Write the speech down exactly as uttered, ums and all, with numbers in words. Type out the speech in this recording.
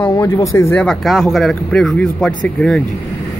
Aonde vocês levam carro, galera, que o prejuízo pode ser grande.